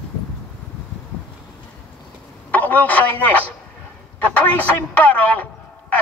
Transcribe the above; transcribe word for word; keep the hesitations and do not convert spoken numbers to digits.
But I will say this, the police in Barrow